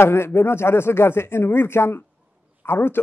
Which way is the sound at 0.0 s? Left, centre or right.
Left.